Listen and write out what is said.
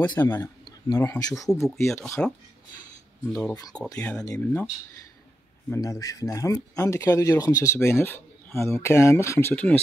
ثمنه. نروح نشوفو بوكيات أخرى، ندورو في ال côté هذا اللي منا من هذو شفناهم. عندك هذو يديروا 75,000، هذو كامل 75.